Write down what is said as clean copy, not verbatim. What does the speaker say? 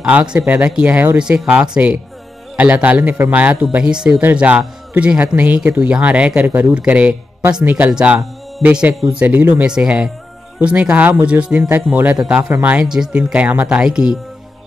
आग से पैदा किया है और इसे खाक से। अल्लाह ताला ने फरमाया, तू बहिश्त से उतर जा, तुझे हक नहीं कि तू यहाँ रहकर गरूर करे, बस निकल जा, बेशक तू ज़लीलों में से है। उसने कहा, मुझे उस दिन तक मोहलत अता फरमाए जिस दिन क़यामत आएगी।